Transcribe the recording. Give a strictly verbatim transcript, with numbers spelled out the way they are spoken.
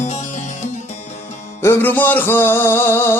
Ömrüm arka.